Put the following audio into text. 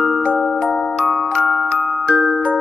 (no speech)